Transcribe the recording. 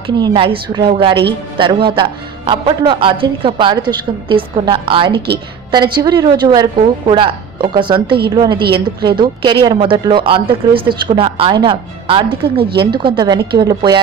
అక్కినేని నాగేశ్వరరావు గారి తరువాత అప్పట్లో అత్యధిక పారితోషికం తీసుకున్న ఆయనకి తన చివరి రోజు వరకు కూడా ఒక సొంత ఇల్లు అనేది ఎందుకు లేదు? కెరియర్ మొదట్లో అంత క్రేజ్ తెచ్చుకున్న ఆయన ఆర్థికంగా ఎందుకు అంత వెనక్కి వెళ్లిపోయారు?